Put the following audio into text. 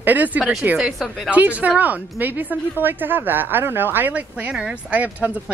It is super cute. But it should say something else. Teach their own. Maybe some people like to have that. I don't know. I like planners. I have tons of planners.